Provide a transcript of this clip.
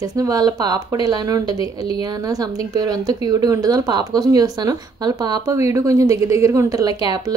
వాళ్ళ పాప కూడా ఇలానే ఉంటుంది, లియానా సంథింగ్ పేరు, ఎంత క్యూట్గా ఉంటుంది. వాళ్ళ పాప కోసం చూస్తాను. వాళ్ళ పాప వీడు కొంచెం దగ్గర దగ్గరగా ఉంటారు ఇలా క్యాప్లో.